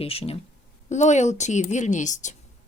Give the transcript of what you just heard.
Рішенням. Loyalty – вірність.